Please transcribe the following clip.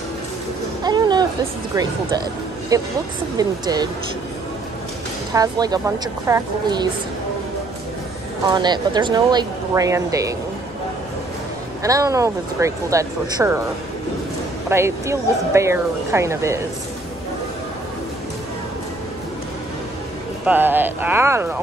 I don't know if this is Grateful Dead. It looks vintage. It has like a bunch of cracklies on it, but there's no like branding. And I don't know if it's Grateful Dead for sure, but I feel this bear kind of is. But I don't know.